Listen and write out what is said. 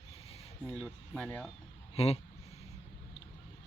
มีหลุดมาแล้ว หืม